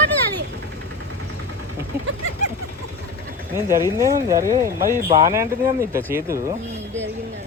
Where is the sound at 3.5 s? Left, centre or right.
Centre.